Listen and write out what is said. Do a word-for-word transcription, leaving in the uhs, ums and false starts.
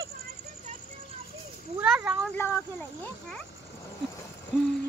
पूरा राउंड लगा के लाइए हैं।